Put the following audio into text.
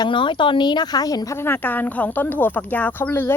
อย่างน้อยตอนนี้นะคะ เห็นพัฒนาการของต้นถั่วฝักยาวเขาเลื้อย